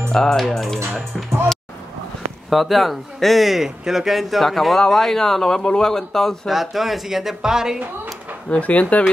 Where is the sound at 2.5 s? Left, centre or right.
Centre.